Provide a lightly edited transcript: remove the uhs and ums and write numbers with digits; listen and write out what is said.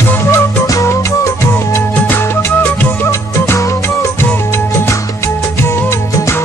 (no speech)